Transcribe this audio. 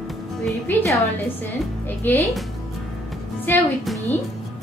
We repeat our lesson again. Say with me.